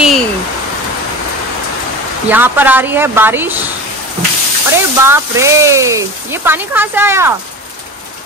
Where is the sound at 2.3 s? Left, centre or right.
Centre.